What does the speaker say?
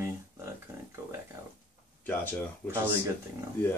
Me that I couldn't go back out. Gotcha. Which Probably a good thing though. Yeah.